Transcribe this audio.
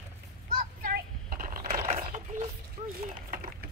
Oh, sorry. Please, for you.